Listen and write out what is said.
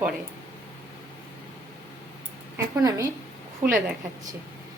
পরে এখন আমি খুলে দেখাচ্ছি।